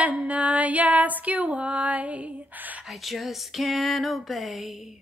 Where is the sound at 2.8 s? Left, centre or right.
Centre.